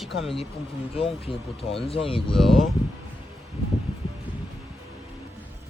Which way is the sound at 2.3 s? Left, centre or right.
Centre.